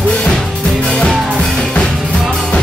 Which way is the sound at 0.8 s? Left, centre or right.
Centre.